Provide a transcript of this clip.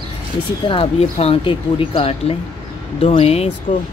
इसी तरह आप ये फांक एक पूरी काट लें, धोएं इसको।